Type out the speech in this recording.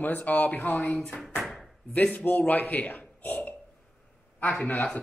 Are behind this wall right here. Actually, no, that's a